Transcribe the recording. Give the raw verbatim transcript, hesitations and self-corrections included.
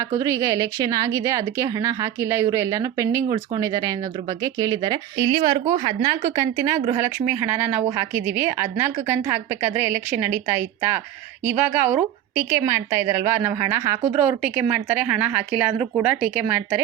ಹಾಕಿದ್ರು, ಈಗ ಎಲೆಕ್ಷನ್ ಆಗಿದೆ, ಅದಕ್ಕೆ ಹಣ ಹಾಕಿಲ್ಲ, ಇವರು ಎಲ್ಲಾನು ಪೆಂಡಿಂಗ್ ಉಳಿಸ್ಕೊಂಡಿದ್ದಾರೆ ಅನ್ನೋದ್ರ ಬಗ್ಗೆ ಕೇಳಿದ್ದಾರೆ. ಇಲ್ಲಿವರೆಗೂ ಹದಿನಾಲ್ಕು ಕಂತಿನ ಗೃಹಲಕ್ಷ್ಮಿ ಹಣನ ನಾವು ಹಾಕಿದ್ದೀವಿ. ಹದಿನಾಲ್ಕು ಕಂತು ಹಾಕಬೇಕಾದ್ರೆ ಎಲೆಕ್ಷನ್ ನಡೀತಾ ಇತ್ತಾ? ಇವಾಗ ಅವರು ಟೀಕೆ ಮಾಡ್ತಾ ಇದ್ದಾರಲ್ವಾ, ನಾವು ಹಣ ಹಾಕಿದ್ರು ಅವ್ರು ಟೀಕೆ ಮಾಡ್ತಾರೆ, ಹಣ ಹಾಕಿಲ್ಲ ಅಂದ್ರೂ ಕೂಡ ಟೀಕೆ ಮಾಡ್ತಾರೆ.